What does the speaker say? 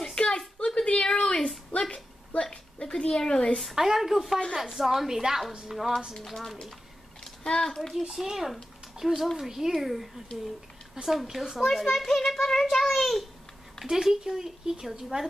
Guys, look what the arrow is. Look, look, look what the arrow is. I got to go find that zombie. That was an awesome zombie. Where'd you see him? He was over here, I think. I saw him kill somebody. Where's my peanut butter and jelly? Did he kill you? He killed you by the